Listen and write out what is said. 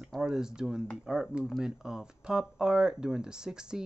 Artist during the art movement of pop art during the 60s.